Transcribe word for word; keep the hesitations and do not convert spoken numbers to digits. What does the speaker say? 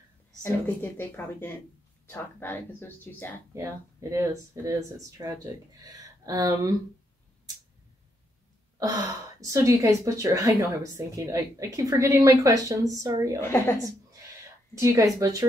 So, And if they did, they probably didn't talk about it because it was too sad. Yeah, it is. It is. It's tragic. Um, oh, so do you guys butcher? I know I was thinking, I, I keep forgetting my questions. Sorry, audience. Do you guys butcher